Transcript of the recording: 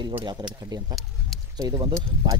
ಇಲ್ಲಿ ನೋಡಿ ಯಾವ ಥರ ಇದೆ ಕಡ್ಡಿ ಅಂತ. ಸೊ ಇದು ಒಂದು.